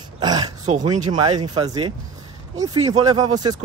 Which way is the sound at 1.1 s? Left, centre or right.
Centre.